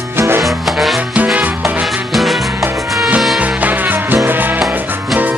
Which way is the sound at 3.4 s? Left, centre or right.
Right.